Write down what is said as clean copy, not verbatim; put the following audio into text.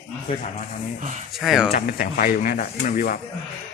เคยถ่ายมาทางนี้ ใช่เหรอ ผมจำเป็นแสงไฟตรงเนี้ยได้ที่มันวิวับ